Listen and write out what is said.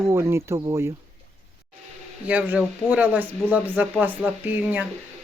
Довольні тобою. Я вже впоралась, була б запасла півня.